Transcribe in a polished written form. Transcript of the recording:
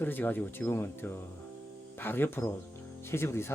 떨어져 가지고 지금은 저 바로 옆으로 새 집으로 이사.